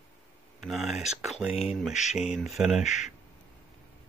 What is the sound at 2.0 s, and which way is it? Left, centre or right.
Speech, left.